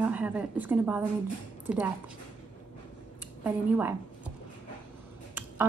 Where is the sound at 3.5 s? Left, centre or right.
Centre.